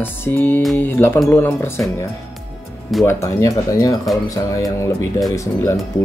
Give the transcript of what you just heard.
Masih 86% ya. Gua tanya katanya kalau misalnya yang lebih dari 90